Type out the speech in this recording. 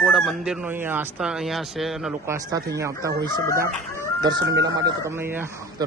મંદિરનો અહીંયા આસ્થા અહીંયા છે અને લોકો આસ્થાથી અહીંયા આવતા હોય છે બધા દર્શન મેળા માટે. તો તમને અહીંયા.